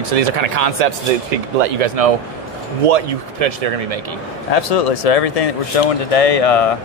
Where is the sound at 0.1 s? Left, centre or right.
Right.